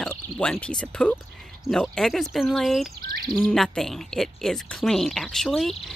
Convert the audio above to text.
One piece of poop, no egg has been laid, nothing. It is clean. Actually,